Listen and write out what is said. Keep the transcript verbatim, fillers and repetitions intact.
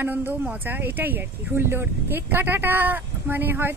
আনন্দ মজা, এটাই আর কি, হুল্লোড়। কেক কাটাটা মানে হয়।